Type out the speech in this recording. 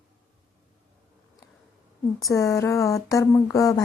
तर मग.